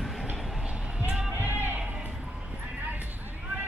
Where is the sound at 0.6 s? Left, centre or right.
Right.